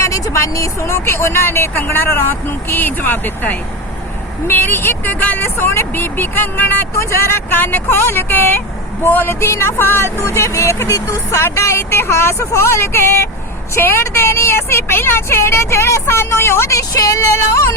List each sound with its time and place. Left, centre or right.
0.0 s a woman's voice: left
6.9 s a woman's voice: left
10.9 s music: left
11.4 s a woman's voice: left
16.7 s music: left